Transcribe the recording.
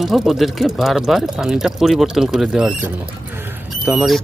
ওদেরকে বারবার পানিটা পরিবর্তন করে দেওয়ার জন্য। তো আমার এই